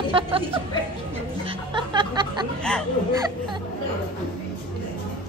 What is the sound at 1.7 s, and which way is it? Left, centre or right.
Music, centre.